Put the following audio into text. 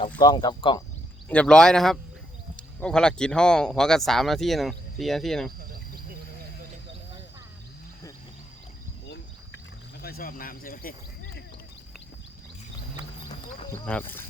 กลับกล้องกลับกล้อง เรียบร้อยนะครับ ก็ภารกิจห้องหัวกัน3 นาทีหนึ่ง4 นาทีหนึ่ง ผม ไม่ค่อยชอบน้ำใช่ไหม ครับ